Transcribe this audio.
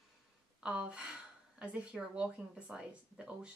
of as if you're walking beside the ocean.